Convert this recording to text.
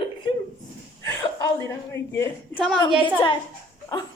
Al İrem Ege. Tamam, yeter.